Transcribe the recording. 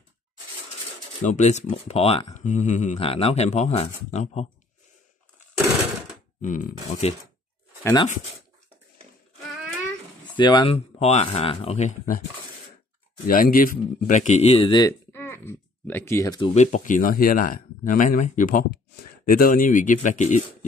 No place pour ah. Ha, now can pour ha. Now pour. Okay. Enough? Still one pour ah. Ha, okay. You want give Blackie eat, is it? Blackie have to wait, Pocky not here lah. Never mind, never mind. You pour. Later only we give Blackie eat.